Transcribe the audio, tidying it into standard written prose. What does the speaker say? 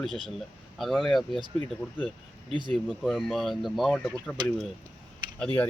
Police ஸ்டேஷனில். அதனால் SP கிட்ட கொடுத்து டிசி, இந்த மாவட்ட குற்றப்பிரிவு அதிகாரி.